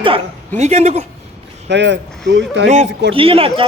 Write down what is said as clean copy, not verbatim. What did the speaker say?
నీకెందుకు? అయ్యా, రోజు తాగేసి నువ్వు కీ నాకు.